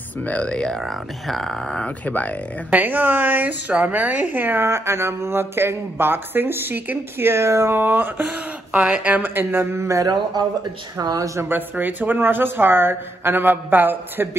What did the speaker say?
Smoothie around here. Okay, bye. Hey guys, Strawberry here, and I'm looking boxing chic and cute. I am in the middle of challenge number 3 to win Raja's heart, and I'm about to be